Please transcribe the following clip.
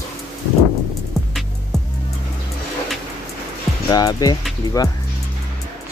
Grabe, di ba?